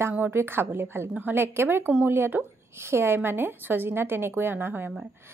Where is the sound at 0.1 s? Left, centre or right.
Right.